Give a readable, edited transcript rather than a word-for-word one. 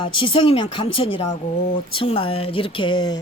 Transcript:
지성이면 감천이라고 정말 이렇게.